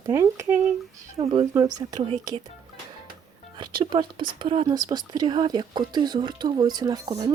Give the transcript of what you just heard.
Тенький, облизнувся другий кіт. Арчибальд безпорадно спостерігав, як коти згуртовуються навколо.